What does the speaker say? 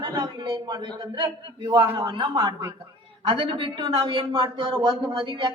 ನಾವ್ ಇಲ್ಲಿ ಏನ್ ಮಾಡ್ಬೇಕಂದ್ರೆ ವಿವಾಹವನ್ನ ಮಾಡ್ಬೇಕು. ಅದನ್ನ ಬಿಟ್ಟು ನಾವ್ ಏನ್ ಮಾಡ್ತೇವ್ರ, ಒಂದ್ ಮದುವೆ.